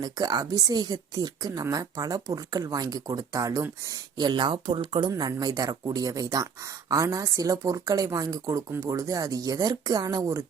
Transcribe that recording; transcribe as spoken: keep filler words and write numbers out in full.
அபிஷேகத்திற்கு நம்ம பல பொருட்கள் வாங்கி கொடுத்தாலும் எல்லா பொருட்களும் நன்மை தரக்கூடியவை தான். ஆனால் சில பொருட்களை வாங்கி கொடுக்கும் பொழுது அது எதற்கான ஒரு